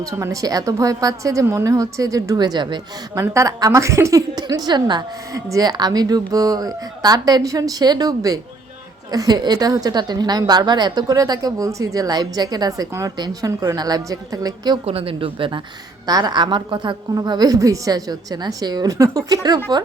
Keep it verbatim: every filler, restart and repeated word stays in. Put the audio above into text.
মানে সে এত ভয় পাচ্ছে যে মনে হচ্ছে যে ডুবে যাবে। মানে তার আমাকে নিয়ে টেনশন না যে আমি ডুববো, তার টেনশন সে ডুববে, এটা হচ্ছে তার টেনশন। আমি বারবার এত করে তাকে বলছি যে লাইফ জ্যাকেট আছে, কোনো টেনশন করে না, লাইফ জ্যাকেট থাকলে কেউ কোনোদিন ডুববে না। তার আমার কথা কোনোভাবেই বিশ্বাস হচ্ছে না, সে লোকের উপর।